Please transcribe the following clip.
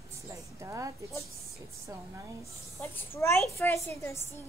It's like that. It's so nice. Let's try first to see.